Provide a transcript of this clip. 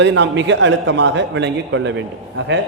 நாம் மிக அழுத்தமாக விளங்கிக் கொள்ள வேண்டும். ஆக.